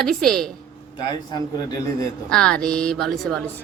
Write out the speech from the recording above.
দিছে? তাই স্নান করে ডেলি দেয় তো। আরে ভালো হইছে, ভালো হইছে।